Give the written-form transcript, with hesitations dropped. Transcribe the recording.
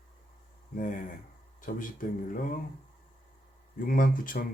네, 접이식 백밀러 69,000.